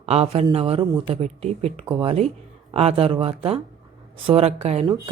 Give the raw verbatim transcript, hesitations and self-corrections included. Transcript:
Half an hour మూత పెట్టి పెట్టుకోవాలి. ఆ తర్వాత సొరకాయను.